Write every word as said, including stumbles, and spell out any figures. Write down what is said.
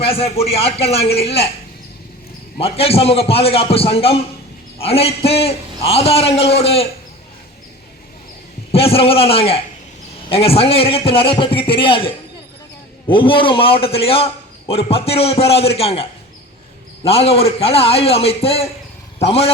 பேசக்கூடிய ஆட்கள் நாங்கள் இல்லை. மக்கள் சமூக பாதுகாப்பு சங்கம் அனைத்து ஆதாரங்களோடு பேசுறவங்க தான் நாங்க. எங்க சங்கம் இருக்கிறது நிறைய பேத்துக்கு தெரியாது. ஒவ்வொரு மாவட்டத்திலையும் ஒரு பத்து இருபது பேராவது இருக்காங்க. நாங்க ஒரு கள ஆய்வு அமைத்து தமிழக.